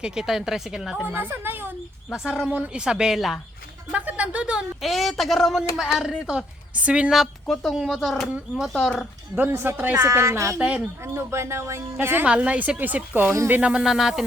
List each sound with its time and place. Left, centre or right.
0.0 s speech: centre
1.0 s a woman's voice: right
2.5 s a woman's voice: centre
3.9 s a woman's voice: centre
4.8 s a woman's voice: centre
7.4 s a woman's voice: centre
7.7 s speech: centre
9.3 s a woman's voice: right
10.0 s speech: right
10.6 s a woman's voice: centre
11.0 s speech: right
12.2 s a woman's voice: centre